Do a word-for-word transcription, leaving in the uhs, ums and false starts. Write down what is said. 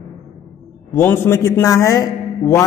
Ohms में कितना है?